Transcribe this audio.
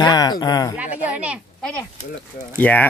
Là bây giờ nè, đây nè. Dạ.